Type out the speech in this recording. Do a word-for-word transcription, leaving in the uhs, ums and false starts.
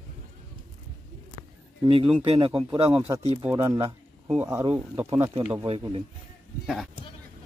Miglung pe na kom pura ngom sati podan la hu aru dopona tu doboy kudin.